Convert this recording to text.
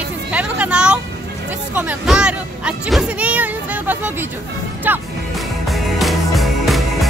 Se inscreve no canal, deixa os comentários, ativa o sininho e nos vemos no próximo vídeo. Tchau!